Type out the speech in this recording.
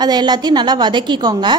அதை எல்லாத்தையும் நல்லா வதக்கிக்கோங்க.